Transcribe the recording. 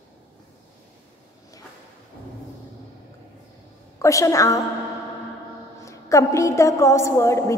Question R. Complete the crossword with